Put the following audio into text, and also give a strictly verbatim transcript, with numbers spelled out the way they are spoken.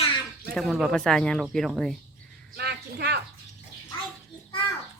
จักมันว่าภาษาหยังดอกพี่น้องเอ้ย มากินข้าว ไปกินข้าว